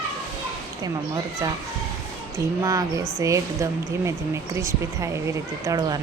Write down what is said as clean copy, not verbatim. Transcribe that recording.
તેમાં મરચાં ધીમા ગેસે એકદમ ધીમે ધીમે ક્રિસ્પી થાય એવી રીતે તળવાના.